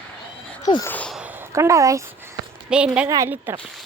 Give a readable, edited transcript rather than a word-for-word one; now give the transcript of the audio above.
കണ്ടോ ഗൈസ്, ദേ എന്റെ കാലിത്രം.